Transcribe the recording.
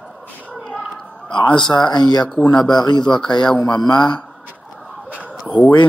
Asa an yakuna baghidhaka yawma ma, huenda.